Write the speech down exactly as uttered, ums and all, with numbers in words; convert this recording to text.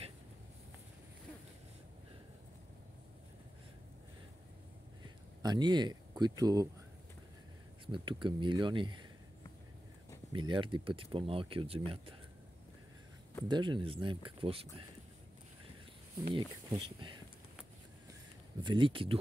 А ние, които сме тук милиони, милиарди пъти по-малки от Земята, даже не знаем какво сме. Ние какво сме? Велики.